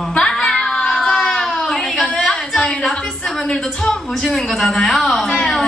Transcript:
맞아요. 맞아요. 우리 이거는 저희 라피스 분들도 처음 보시는 거잖아요. 맞아요.